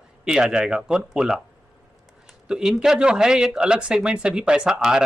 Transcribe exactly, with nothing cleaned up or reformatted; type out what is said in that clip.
ये आ जाएगा, कौन, ओला। तो इनका जो है एक अलग सेगमेंट से भी पैसा आ रहा।